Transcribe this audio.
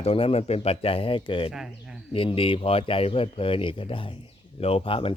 ตรงนั้นมันเป็นปัจจัยให้เกิด ใช่ฮะ ยินดีพอใจเพลิดเพลินอีกก็ได้ โลภะมัน